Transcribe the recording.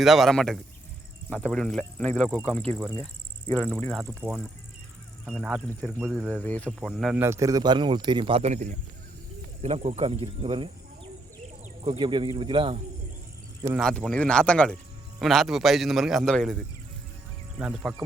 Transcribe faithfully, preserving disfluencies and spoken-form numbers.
இதாக வர மாட்டேங்குது, மற்றபடி ஒன்றும் இல்லை. இன்னும் இதில் கொக்கு அமுக்கிருக்கு பாருங்க. இதில் ரெண்டு முடி நாற்று போடணும். அந்த நாற்று மிச்சம் இருக்கும்போது இதில் ரேஸை போடணும். என்ன தெரியுது பாருங்கள், உங்களுக்கு தெரியும், பார்த்தோன்னே தெரியும். இதெல்லாம் கொக்கு அமைக்கிருக்கு. இங்கே பாருங்கள், கொக்கு எப்படி அமைக்கிருக்கு பார்த்தீங்களா? இதில் நாற்று போடணும். இது நாற்றங்கால். நம்ம நாற்று பயிற்சி இந்த பாருங்க, அந்த வயல் இது. நான் அந்த பக்கம்.